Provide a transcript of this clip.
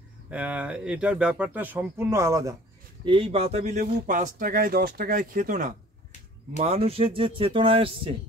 এটার ব্যাপারটা সম্পূর্ণ আলাদা। এই বাতাবি লেবু 5 টাকায় 10 টাকায় খেত না, মানুষের যে চেতনা এসছে।